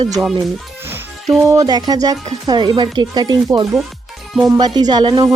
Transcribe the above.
জমেনি। তো দেখা যাক, এবার কেক কাটিং পর্ব। মোমবাতি জ্বালানো।